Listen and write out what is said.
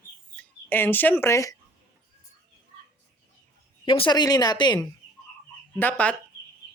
And syempre, yung sarili natin, dapat.